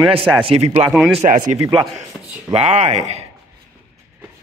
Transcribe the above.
That side. See if he blocking on this side. See if he block. Right.